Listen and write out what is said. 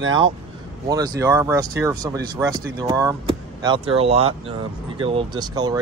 Out. One is the armrest here. If somebody's resting their arm out there a lot, you get a little discoloration.